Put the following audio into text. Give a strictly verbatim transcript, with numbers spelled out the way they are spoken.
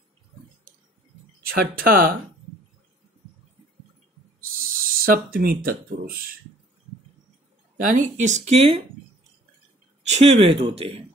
छठा सप्तमी तत्पुरुष, यानी इसके छह भेद होते हैं।